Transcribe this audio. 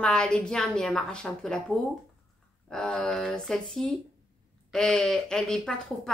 Elle est bien, mais elle m'arrache un peu la peau. Celle-ci, elle n'est pas trop.